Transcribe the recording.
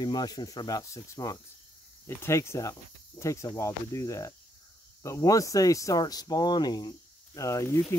Mushrooms for about 6 months. It takes a while to do that. But once they start spawning, you can